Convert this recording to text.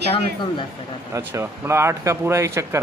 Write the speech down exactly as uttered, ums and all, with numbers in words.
कम कम दस टका। अच्छा, मतलब आठ का पूरा एक चक्कर।